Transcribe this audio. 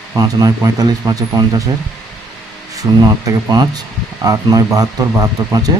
5 9 45, পাঁচে 50-এর 0, 8 থেকে 5, 8 9 72, 72 পাঁচে।